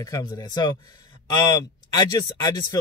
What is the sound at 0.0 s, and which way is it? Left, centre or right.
Speech, centre.